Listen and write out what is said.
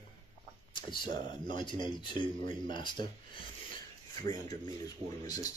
It's a 1982 Marinemaster, 300 meters water resistance.